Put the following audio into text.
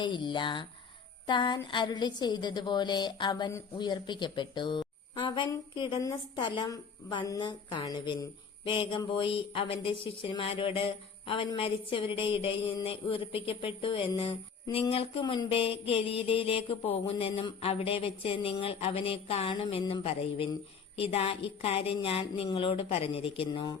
ഇല്ല. താൻ അരുളി ചെയ്തതുപോലെ അവൻ ഉയിർപ്പിക്കപ്പെട്ടു. അവൻ കിടന്ന സ്ഥലം വന്ന് കാണുവിൻ. വേഗം പോയി അവന്റെ ശിഷ്യന്മാരോട് അവൻ മരിച്ചവരുടെ ഇടയിൽ നിന്ന് ഉയിർപ്പിക്കപ്പെട്ടു എന്ന് നിങ്ങൾക്ക് മുൻപേ ഗലീലയിലേക്ക് പോകുന്നെന്നും അവിടെ വെച്ച് നിങ്ങൾ അവനെ കാണുമെന്നും പറയുവിൻ. ഇതാ ഇക്കാര്യം ഞാൻ നിങ്ങളോട് പറഞ്ഞിരിക്കുന്നു.